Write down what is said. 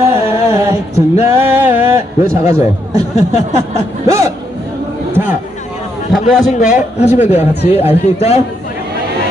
Tonight. 왜 작아져? 네! 자, 방금 하신 거 하시면 돼요. 같이. 아시겠죠?